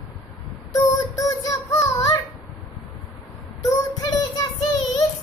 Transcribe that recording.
2 2 za 4, 2 3 za 6.